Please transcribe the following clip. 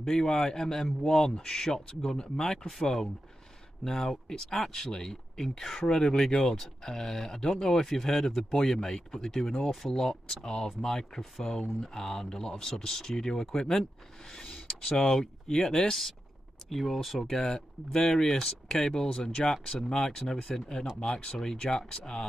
BY-MM1 shotgun microphone. Now, it's actually incredibly good. I don't know if you've heard of the Boya make, but they do an awful lot of microphone and a lot of sort of studio equipment. So you get this. You also get various cables and jacks and mics and everything. Not mics, sorry, jacks.